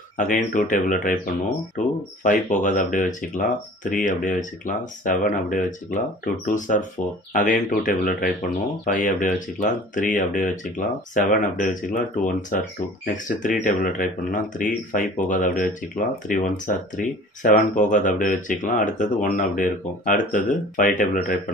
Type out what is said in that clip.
Again 2 டேபிளில் try பண்ணுவோம். 2 5 போகாது, அப்படியே வச்சுக்கலாம். 3 அப்படியே வச்சுக்கலாம். 7 அப்படியே வச்சுக்கலாம். 2 2s are 4. Again 2 டேபிளில் ட்ரை பண்ணுவோம். 5 அப்படியே வச்சுக்கலாம். 3 அப்படியே வச்சுக்கலாம். 7 அப்படியே வச்சுக்கலாம். 2 1s are 2. Next 3 டேபிளில் ட்ரை பண்ணலாம். 3 5 போகாது, அப்படியே வச்சுக்கலாம். 3 1s are 3. 7 போகாது, அப்படியே வச்சுக்கலாம். அடுத்தது 1 அப்படியே இருக்கும். அடுத்தது 5 டேபிளில் ட்ரை பண்ணலாம்.